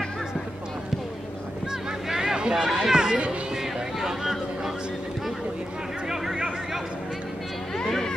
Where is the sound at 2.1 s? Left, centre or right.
Centre.